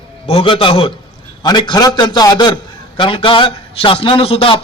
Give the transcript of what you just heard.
भोगत आहोत. आणि खरंच त्यांचा आदर, कारण का शासनानं सुद्धा.